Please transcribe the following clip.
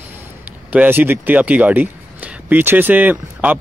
तो ऐसी दिखती है आपकी गाड़ी। पीछे से आप।